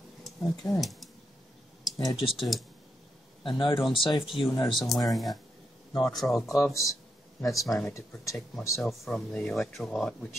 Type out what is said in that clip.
Okay, now just a note on safety, you'll notice I'm wearing a nitrile gloves, and that's mainly to protect myself from the electrolyte, which